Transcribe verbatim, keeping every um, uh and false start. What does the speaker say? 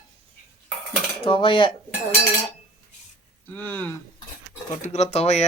துவைய. ம் தொட்டுக்கிற துவைய.